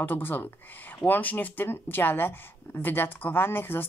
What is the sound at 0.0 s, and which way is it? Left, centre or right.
Speech, left.